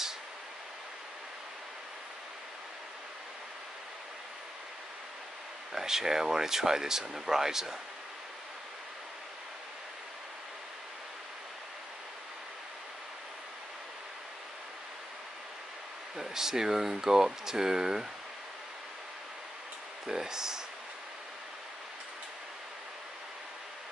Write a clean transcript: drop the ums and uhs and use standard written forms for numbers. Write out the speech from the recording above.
Actually, I want to try this on the riser. Let's see if we can go up to this.